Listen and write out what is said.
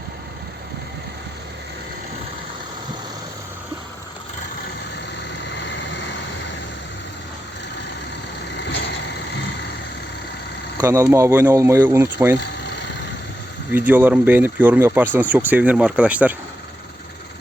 Kanalıma abone olmayı unutmayın. Videolarımı beğenip yorum yaparsanız çok sevinirim arkadaşlar.